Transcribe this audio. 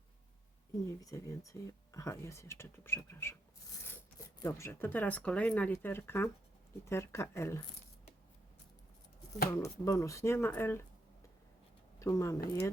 I nie widzę więcej. Aha, jest jeszcze tu, przepraszam. Dobrze, to teraz kolejna literka, literka L. Bonus nie ma L. Tu mamy